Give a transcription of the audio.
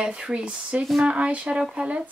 3 Sigma eyeshadow palette.